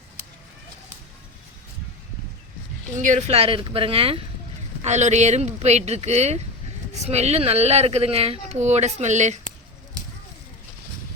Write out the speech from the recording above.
இங்கே ஒரு ஃப்ளார் இருக்கு பாருங்க. அதில் ஒரு எறும்பு போயிட்டுருக்கு. ஸ்மெல்லு நல்லா இருக்குதுங்க, பூவோட ஸ்மெல்லு.